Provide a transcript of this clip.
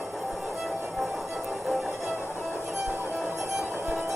(no speech)